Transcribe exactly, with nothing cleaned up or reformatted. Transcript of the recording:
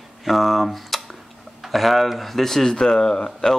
Um, I have, this is the L.